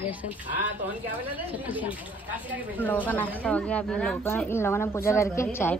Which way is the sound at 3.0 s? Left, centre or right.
Centre.